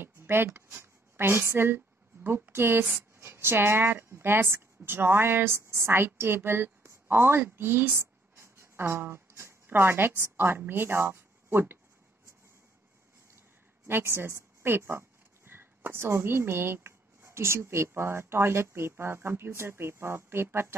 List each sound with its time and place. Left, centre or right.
0.0 s a woman's voice: right
13.8 s speech: right